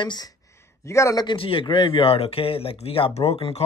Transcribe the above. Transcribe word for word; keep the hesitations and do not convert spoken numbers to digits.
You gotta look into your graveyard, okay? Like, we got broken cards.